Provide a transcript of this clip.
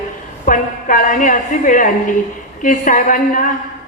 पण काळाने अशी वेळ आणली की साहेबांना.